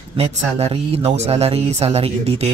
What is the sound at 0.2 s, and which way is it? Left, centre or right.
Speech, right.